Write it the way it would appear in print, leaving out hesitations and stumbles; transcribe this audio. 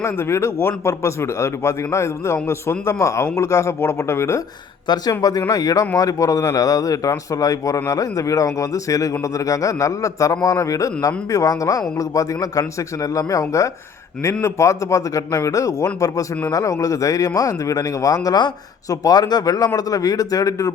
இந்த வீடு own purpose வீடு. அது எப்படி பார்த்தீங்கன்னா இது வந்து அவங்க சொந்தமாக அவங்களுக்காக போடப்பட்ட வீடு. தற்சயம் பார்த்தீங்கன்னா இடம் மாறி போகிறதுனால, அதாவது டிரான்ஸ்ஃபர் ஆகி போகிறதுனால இந்த வீடை அவங்க வந்து சேலுக்கு கொண்டு வந்திருக்காங்க. நல்ல தரமான வீடு, நம்பி வாங்கலாம். உங்களுக்கு பார்த்தீங்கன்னா கன்ஸ்ட்ரக்ஷன் எல்லாமே அவங்க நின்று பார்த்து பார்த்து கட்டின வீடு. ஓன் பர்பஸ் வீடுனால உங்களுக்கு தைரியமாக இந்த வீடை நீங்கள் வாங்கலாம். ஸோ பாருங்கள், வெள்ளமடத்தில் வீடு தேடிட்டு.